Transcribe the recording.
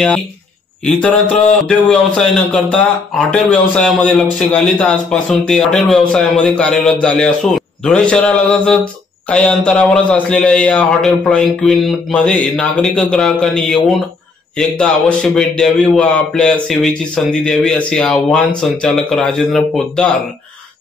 इतरत्र उद्योग व्यवसाय न करता हॉटेल व्यवसायामध्ये लक्ष घालीत आजपासून ते हॉटेल व्यवसायामध्ये कार्यरत झाले असून धुळे शहरालगतच काही अंतरावरच असलेल्या या hotel flying queen मध्ये नागरिक ग्राहकांनी येऊन एकदा अवश्य भेट द्यावी व आपल्या सेवेची संधी द्यावी, असे आवाहन संचालक राजेंद्र पोद्दार.